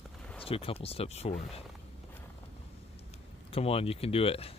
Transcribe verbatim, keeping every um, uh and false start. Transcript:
Let's do a couple steps forward. Come on, you can do it.